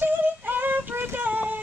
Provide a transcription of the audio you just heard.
Every day.